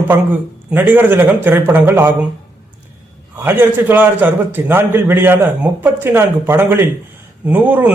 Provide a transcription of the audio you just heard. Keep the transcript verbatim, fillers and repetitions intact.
பங்கு நடிகர் திலகம் திரைப்படங்கள் ஆகும். ஆயிரத்தி தொள்ளாயிரத்தி அறுபத்தி நான்கில் வெளியான முப்பத்தி நான்கு படங்களில் நூறு.